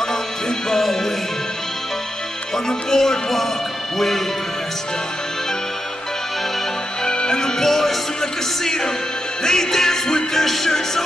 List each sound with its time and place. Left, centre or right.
0.1 s music: centre
2.5 s music: centre
7.1 s music: left
7.6 s music: centre
8.2 s music: centre
10.4 s music: centre